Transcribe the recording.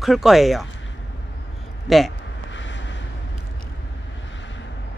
클 거예요. 네.